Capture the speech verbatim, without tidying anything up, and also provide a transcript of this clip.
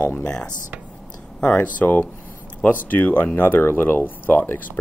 Mass. All right, so let's do another little thought experiment.